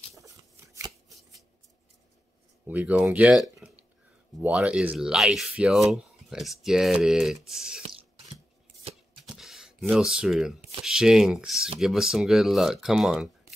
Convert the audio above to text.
We gonna get Water is Life, yo. Let's get it. Nilsri, Shinx, give us some good luck. Come on.